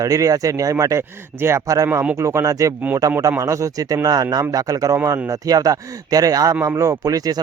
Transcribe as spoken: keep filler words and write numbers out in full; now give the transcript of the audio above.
લડી રહ્યા છે ન્યાય માટે. જે એફઆરઆઈમાં અમુક લોકોના જે મોટા મોટા માણસો છે તેમના નામ દાખલ કરવામાં નથી આવતા, ત્યારે આ મામલો પોલીસ સ્ટેશન.